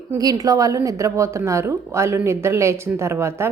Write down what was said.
ఇంక ఇంట్లో వాళ్ళు నిద్రపోతున్నారు. వాళ్ళు నిద్ర లేచిన తర్వాత.